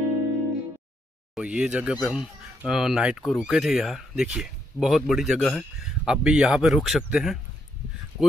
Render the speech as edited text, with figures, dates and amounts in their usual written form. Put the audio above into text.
तो ये जगह पे हम नाइट को रुके थे। यहाँ देखिए बहुत बड़ी जगह है, आप भी यहाँ पे रुक सकते हैं। कोई।